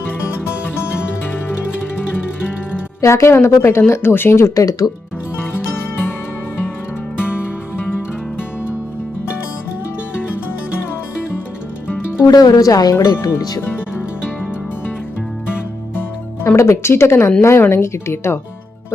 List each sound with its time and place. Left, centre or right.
3.0 s speech: left
4.5 s speech: left
5.4 s music: left
7.2 s music: left
12.3 s speech: left
13.6 s speech: left
16.0 s music: left
16.6 s speech: left